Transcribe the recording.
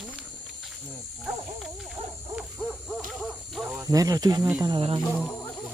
Mira, los chuchos me están ladrando.